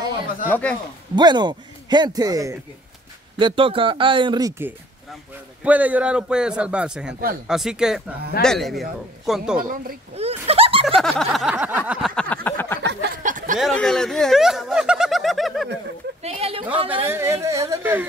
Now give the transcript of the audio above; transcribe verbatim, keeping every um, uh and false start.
¿No qué? Bueno, gente, le toca a Enrique. Puede llorar o puede salvarse, gente. Así que dele, viejo, con todo. ¿Vieron que les dije que esa vaina era? No, pero ese, ese no es.